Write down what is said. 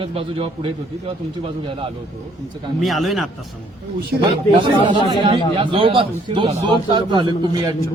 बाजू जेव्हा पुढे येत होती तेव्हा तुमची बाजू घ्यायला आलो होतो. तुमचं काय? मी आलोय ना आता समोर. जवळपास 2 तास झाले तुम्ही या.